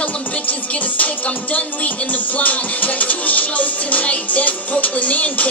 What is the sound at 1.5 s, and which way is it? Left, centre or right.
Music, left.